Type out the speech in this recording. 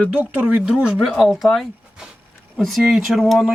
Редуктор від дружби Алтай, оцієї червоної.